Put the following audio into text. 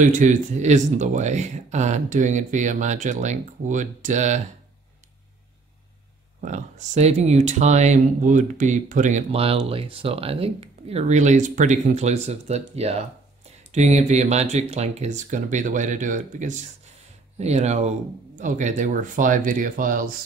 Bluetooth isn't the way, and doing it via MagicLink would, well, saving you time would be putting it mildly. So I think it really is pretty conclusive that, yeah, doing it via MagicLink is going to be the way to do it, because, you know, okay, they were 5 video files.